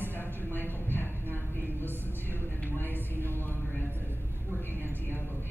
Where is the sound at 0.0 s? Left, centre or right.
Left.